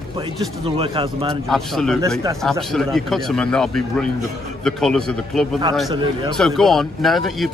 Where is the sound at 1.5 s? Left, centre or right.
Centre.